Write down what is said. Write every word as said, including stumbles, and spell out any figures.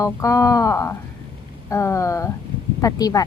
ก็ เอ่อปฏิบัติ